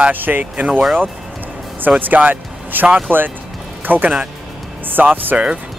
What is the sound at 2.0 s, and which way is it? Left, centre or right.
Speech, right.